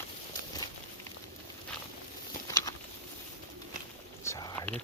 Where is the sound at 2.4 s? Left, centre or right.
Centre.